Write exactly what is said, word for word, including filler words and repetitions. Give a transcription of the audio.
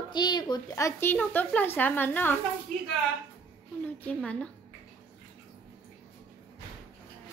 Chi của à, chi nó tốt là sao mà nó nó chi mà nó.